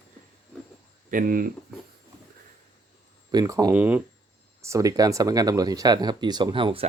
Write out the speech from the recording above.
เป็น ปืนของ สวัสดิการสำนักงานตำรวจแห่งชาตินะครับ ปี 2563